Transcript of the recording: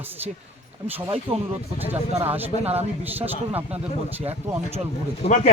আসছে। আমি সবাইকে অনুরোধ করছি যে আপনারা আসবেন। আর আমি বিশ্বাস করুন আপনাদের বলছি, এত অঞ্চল ঘুরে।